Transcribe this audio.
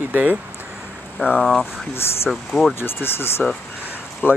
Day. It's gorgeous. This is like.